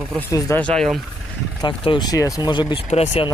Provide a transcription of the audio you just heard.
Po prostu zdarzają. Tak to już jest. Może być presja na